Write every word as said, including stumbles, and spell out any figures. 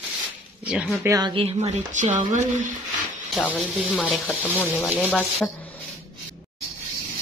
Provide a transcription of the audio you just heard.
यहाँ पे आ गए हमारे चावल, चावल भी हमारे ख़त्म होने वाले हैं बस।